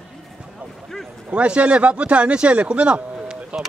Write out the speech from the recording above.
Kom igjen, Kjelle. Vær på tærne, Kjelle. Kom igjen, da.